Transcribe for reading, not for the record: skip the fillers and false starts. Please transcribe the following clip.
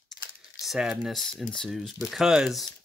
Sadness ensues because